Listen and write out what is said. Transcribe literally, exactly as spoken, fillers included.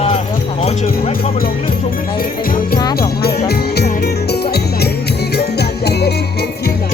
ขอเชิญแวะเข้ามาลองเลือกชม ไปไปบูชาดอกไม้ก่อน ไหนไซส์ไหนต้องการอยากได้ชุดของทีมไหน